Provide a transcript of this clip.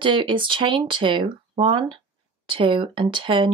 Do is chain 2, 1, 2, and turn